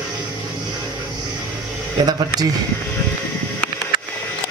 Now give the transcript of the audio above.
यतापट्टि।